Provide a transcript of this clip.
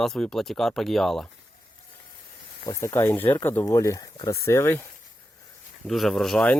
Назвою Платікарпа гіала. Ось така інжирка, доволі красивий, дуже врожайний.